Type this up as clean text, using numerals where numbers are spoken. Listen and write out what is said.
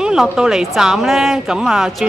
落到嚟站呢，咁啊轉。